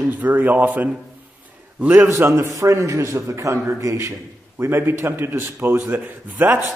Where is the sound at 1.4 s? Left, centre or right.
Right.